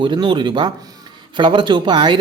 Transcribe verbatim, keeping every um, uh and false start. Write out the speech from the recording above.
ഒരുന്നൂറ് രൂപ. ഫ്ലവർ ചുവപ്പ് ആയിരത്തി.